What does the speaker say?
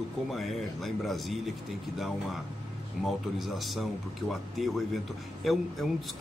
Do Comaer, lá em Brasília, que tem que dar uma autorização, porque o aterro eventual. É um.